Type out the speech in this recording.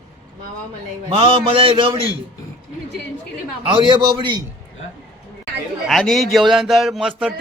मावा मलाई. मावा मलाई रबडी और ये बबडी. आणि जेवल्यानंतर मस्त.